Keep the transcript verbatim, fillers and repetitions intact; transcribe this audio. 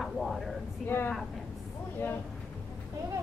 Water and see what Yeah. happens. Yeah.